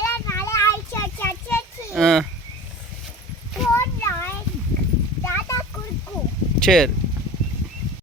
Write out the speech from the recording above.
ஆ. சரி.